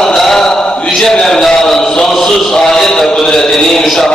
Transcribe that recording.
Da Yüce Mevla'nın sonsuz ayet ve kudretini müşahede.